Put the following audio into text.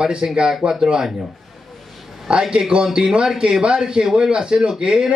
Aparecen cada 4 años. Hay que continuar que Barge vuelva a ser lo que era.